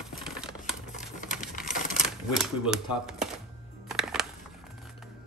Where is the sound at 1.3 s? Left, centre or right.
Centre.